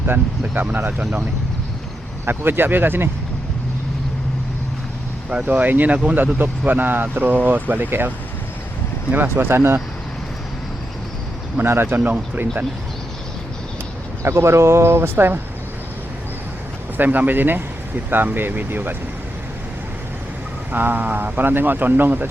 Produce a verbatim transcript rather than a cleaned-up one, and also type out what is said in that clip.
Dekat Menara Condong ni. Aku kejap je kat sini. Lepas tu enjin aku pun tak tutup sebab nak terus balik K L. Inilah suasana Menara Condong Teluk Intan. Aku baru first time. First time sampai sini, kita ambil video kat sini. Ah, korang tengok condong tak?